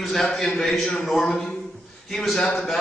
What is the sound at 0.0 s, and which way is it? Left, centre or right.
Speech, centre.